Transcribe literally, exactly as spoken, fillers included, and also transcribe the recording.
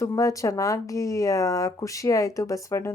ತುಂಬ ಚೆನ್ನಾಗಿ ಖುಷಿ ಆಯಿತು ಬಸವಣ್ಣನ.